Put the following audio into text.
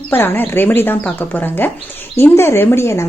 சூப்பரான ரெமெடி தான் பார்க்க போகிறாங்க. இந்த ரெமெடியை நம்ம